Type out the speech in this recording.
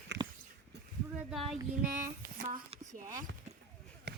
Burada yine bahçe.